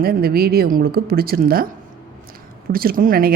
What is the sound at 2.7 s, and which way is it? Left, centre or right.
Speech, right.